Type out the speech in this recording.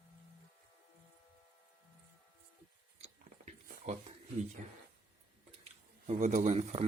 От, є. Видало інформацію.